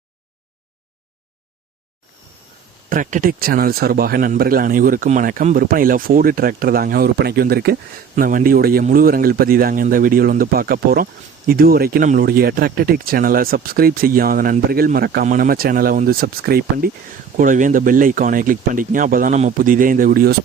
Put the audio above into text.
Tractor Tech channel சார்பாக நண்பர்கள் அனைவருக்கும் வணக்கம். விற்பனையில் ஃபோர்டு டிராக்டர் தாங்க விற்பனைக்கு வந்திருக்கு. இந்த வண்டியுடைய முழு விவரங்கள் பற்றி தாங்க இந்த வீடியோவில் வந்து பார்க்க போகிறோம். இது வரைக்கும் நம்மளுடைய டிராக்டர்டெக் சேனலை சப்ஸ்கிரைப் செய்யாத நண்பர்கள் மறக்காமல் நம்ம சேனலை வந்து சப்ஸ்கிரைப் பண்ணி கூடவே இந்த பெல் ஐக்கானை கிளிக் பண்ணிக்கங்க. அப்போ தான் நம்ம புதிதே இந்த வீடியோஸ்.